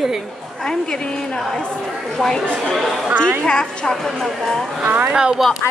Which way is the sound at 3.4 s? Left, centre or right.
Centre.